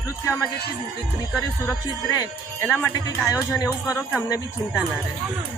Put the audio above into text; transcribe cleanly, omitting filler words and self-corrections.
એટલું જ કહેવા માગીએ છીએ, દીકરીઓ સુરક્ષિત રહે એના માટે કંઈક આયોજન એવું કરો કે અમને બી ચિંતા ના રહે.